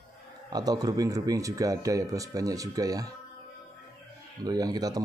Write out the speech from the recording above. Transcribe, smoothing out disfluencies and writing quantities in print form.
Atau grouping-grouping juga ada ya bos, banyak juga ya. Untuk yang kita temukan.